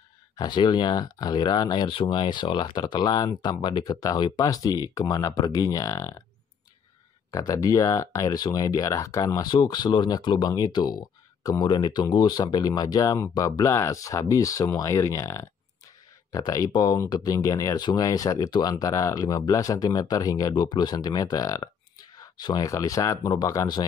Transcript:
Hasilnya, aliran air sungai seolah tertelan tanpa diketahui pasti kemana perginya. Kata dia, air sungai diarahkan masuk seluruhnya ke lubang itu. Kemudian ditunggu sampai 5 jam, bablas, habis semua airnya. Kata Ipong, ketinggian air sungai saat itu antara 15 cm hingga 20 cm. Sungai Kalisat merupakan sungai